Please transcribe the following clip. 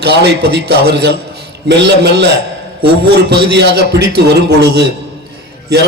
காலை பதித்த அவர்கள் மெல்ல மெல்ல ஒவ்வொரு பகுதியாக பிடித்து வரும் பொழுது.